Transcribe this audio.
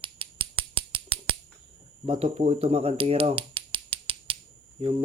Bato po ito, mga kantingero. Yung